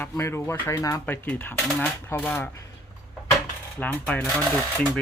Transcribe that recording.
ไม่รู้ว่าใช้น้ำไปกี่ถังนะ เพราะว่า ล้างไปแล้วก็ดูดทิ้งไป